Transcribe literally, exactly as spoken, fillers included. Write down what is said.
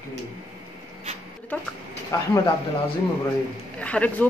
حضرتك؟ أحمد عبد العظيم إبراهيم. حضرتك زوج.